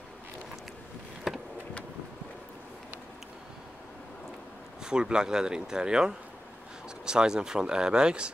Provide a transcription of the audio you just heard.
Full black leather interior, sides and front airbags.